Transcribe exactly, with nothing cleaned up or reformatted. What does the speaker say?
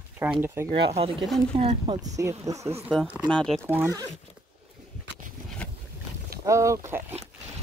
Trying to figure out how to get in here. Let's see if this is the magic one. Okay.